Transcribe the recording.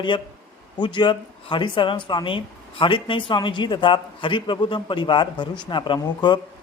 પૂજ્ય હરિશરણ સ્વામી, હરિતનય સ્વામીજી તથા હરિપ્રબોધમ પરિવાર ભરૂચના પ્રમુખ.